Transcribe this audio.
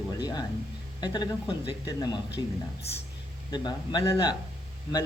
Katiwalian ay talagang convicted na mga criminals. 'Di ba? Malala.